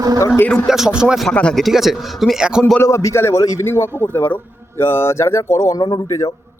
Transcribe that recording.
কারণ এই রুটটা সবসময় ফাঁকা থাকে, ঠিক আছে? তুমি এখন বলো বা বিকালে বলো, ইভিনিং ওয়াকও করতে পারো। যারা যারা করো অন্য অন্য রুটে যাও।